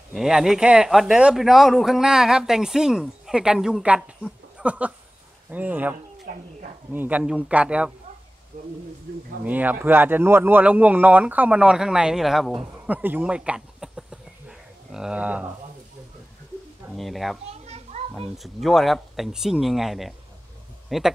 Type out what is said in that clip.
นี่อันนี้แค่ออเดิร์ฟพี่น้องดูข้างหน้าครับ แต่งซิ่งให้กันยุงกัด นี่ครับ นี่กันยุงกัดครับ นี่ครับเพื่ออาจจะนวดนวดแล้วง่วงนอนเข้ามานอนข้างในนี่แหละครับผม ยุงไม่กัด เออ นี่เลยครับ มันสุดยอดครับ แต่งซิ่งยังไงเนี่ย นี่แต่